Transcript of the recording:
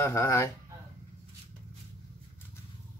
Hả hai?